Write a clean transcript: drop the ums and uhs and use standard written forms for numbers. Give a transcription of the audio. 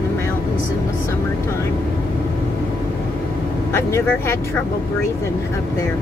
The mountains in the summertime. I've never had trouble breathing up there.